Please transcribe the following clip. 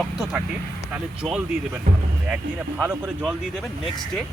শক্ত থাকে তাহলে জল দিয়ে দেবেন ভালো করে, একদিনে ভালো করে জল দিয়ে দেবেন। Next day.